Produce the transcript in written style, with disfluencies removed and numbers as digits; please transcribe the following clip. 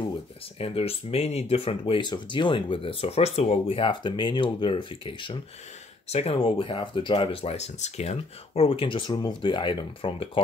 With this. And there's many different ways of dealing with this. So first of all, we have the manual verification. Second of all, we have the driver's license scan, or we can just remove the item from the cart.